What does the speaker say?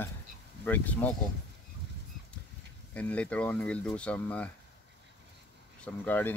Break smoko, and later on we'll do some gardening.